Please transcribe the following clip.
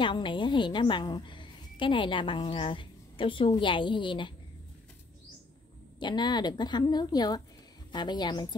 Trong này thì nó bằng cái này là bằng cao su dày hay gì nè, cho nó đừng có thấm nước vô. Và bây giờ mình sẽ